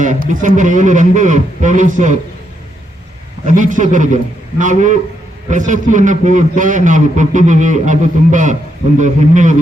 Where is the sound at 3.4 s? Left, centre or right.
Right.